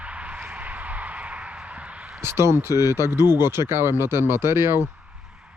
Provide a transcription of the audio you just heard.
Stąd tak długo czekałem na ten materiał.